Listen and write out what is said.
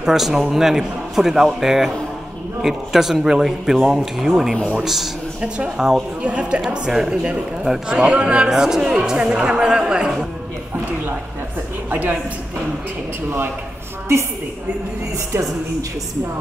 Personal, and then you put it out there, it doesn't really belong to you anymore. It's That's right. out. You have to absolutely let it go. Let it go out there, You're an artist too. Turn the camera that way. Yeah, I do like that, but I don't then tend to like this thing. This doesn't interest me.